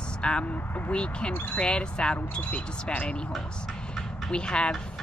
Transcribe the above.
We can create a saddle to fit just about any horse. We have